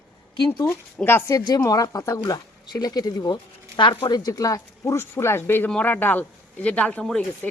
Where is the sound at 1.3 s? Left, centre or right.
Left.